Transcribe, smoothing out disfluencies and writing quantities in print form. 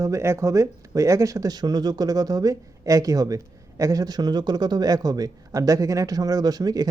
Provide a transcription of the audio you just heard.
হবে? এক হবে। ওই একের সাথে শূন্য যোগ করলে কত হবে? একই হবে। একের সাথে শূন্য যোগ করলে কত হবে? এক হবে। আর দেখো, এখানে একটা সংখ্যা দশমিক, এখানে।